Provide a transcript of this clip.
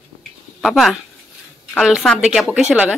पापा कल सांप देख के आपको कैसे लगा?